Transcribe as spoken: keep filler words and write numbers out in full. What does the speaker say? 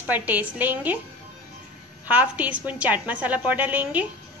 पर टेस्ट लेंगे। Half teaspoon chaat masala powder लेंगे।